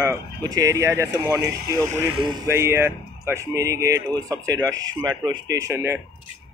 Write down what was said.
कुछ एरिया जैसे मोनिस्ट्री वो पूरी डूब गई है, कश्मीरी गेट वो सबसे rush metro station है।